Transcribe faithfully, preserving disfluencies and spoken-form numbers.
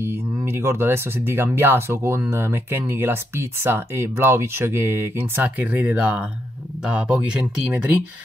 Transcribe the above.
Non mi ricordo adesso se di Cambiaso, con McKennie che la spizza e Vlahovic che, che insacca in rete da, da pochi centimetri.